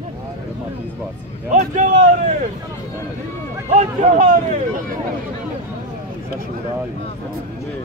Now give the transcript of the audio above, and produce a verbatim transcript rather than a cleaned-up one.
Odmah ti izbaci. Hoće! Hoće! Šta će uraditi, ne znam.